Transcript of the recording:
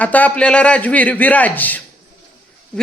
आता आपल्याला राजवीर विराज.